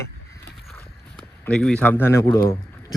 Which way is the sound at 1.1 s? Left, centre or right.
Centre.